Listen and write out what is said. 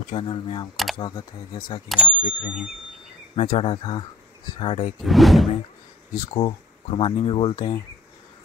Channel में आपका स्वागत है। जैसा कि आप देख रहे हैं, मैं चढ़ा था साड़े के ऊपर में, जिसको खुरमानी भी बोलते हैं।